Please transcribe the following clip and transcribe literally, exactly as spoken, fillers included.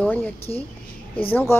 Aqui, eles não gostam.